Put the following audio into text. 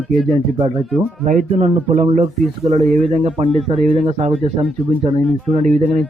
KG అని చెప్పాడు రైతు. రైతు నన్ను పొలంలోకి తీసుకెళ్ళాడు. ఏ విధంగా పండిస్తారు, ఏ విధంగా సాగు చేస్తారని చూపించాడు. నేను చూడండి, ఈ విధంగా నేను.